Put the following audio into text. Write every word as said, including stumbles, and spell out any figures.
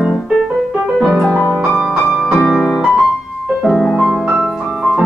(no speech)